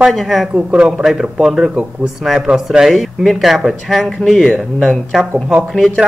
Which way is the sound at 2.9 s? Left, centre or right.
Centre.